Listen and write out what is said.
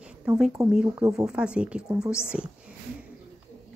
Então, vem comigo que eu vou fazer aqui com você.